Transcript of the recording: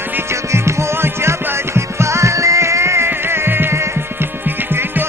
Ndicho kituo cha basi pale, ni kitendo.